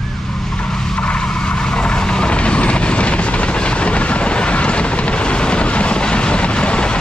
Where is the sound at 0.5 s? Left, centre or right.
Centre.